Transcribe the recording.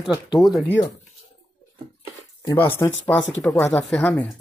Entra toda ali, ó. Tem bastante espaço aqui para guardar ferramenta.